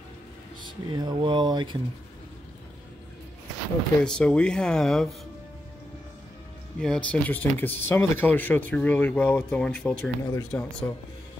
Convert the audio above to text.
See how well I can. Okay, so we have, yeah, it's interesting because some of the colors show through really well with the orange filter and others don't. So